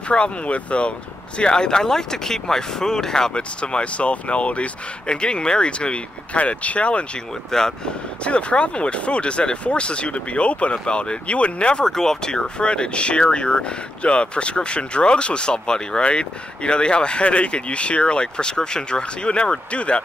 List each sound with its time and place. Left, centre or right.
0.1 s speech: left
3.3 s speech: left
7.5 s speech: centre
8.2 s speech: left
11.8 s speech: centre; by 20.0 s left